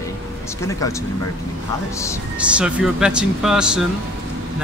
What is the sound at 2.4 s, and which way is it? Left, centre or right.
Speech, centre.